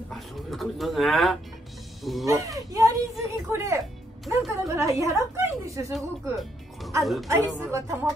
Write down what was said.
あ、そういうことね。うわ。やりすぎこれ。なんかだから柔らかいんですよ、すごく。アイスが溜まっ